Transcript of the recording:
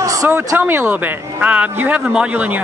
So tell me a little bit. You have the module in your